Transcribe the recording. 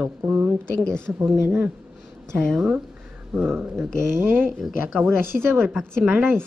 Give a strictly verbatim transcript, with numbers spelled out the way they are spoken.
조금 당겨서 보면은, 자요. 어, 요게, 요게 아까 우리가 시접을 박지 말라 했.